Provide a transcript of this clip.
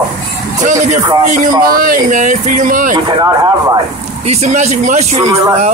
Time to get free in your mind, man. Free your mind. You cannot have life. Eat some magic mushrooms, bro.